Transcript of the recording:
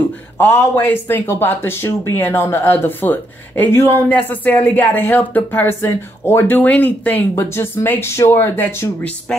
Always think about the shoe being on the other foot. And you don't necessarily got to help the person or do anything, but just make sure that you respect.